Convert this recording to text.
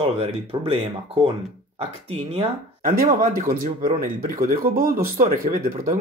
Risolvere il problema con Actinia. Andiamo avanti con Zio Paperone e il Brico del Coboldo, storia che vede